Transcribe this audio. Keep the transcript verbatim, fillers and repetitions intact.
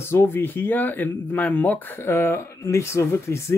So wie hier in meinem M O C äh, nicht so wirklich